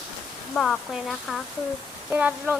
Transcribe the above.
บอกเลยนะคะ คือเวลาลง